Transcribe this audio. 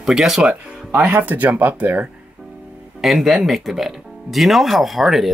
But guess what? I have to jump up there and then make the bed. Do you know how hard it is?